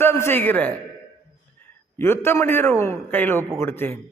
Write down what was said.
செய்கிற யுத்த மனிதரை உன் கையில் ஒப்பு கொடுத்தேன்.